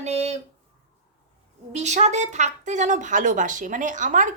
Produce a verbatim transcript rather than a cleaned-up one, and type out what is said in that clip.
মানে বিষাদে থাকতে যেন ভালোবাসে। মানে আমার।